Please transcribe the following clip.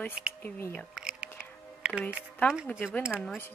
Век. То есть там, где вы наносите.